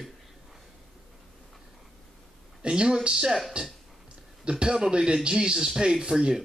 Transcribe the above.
And you accept the penalty that Jesus paid for you.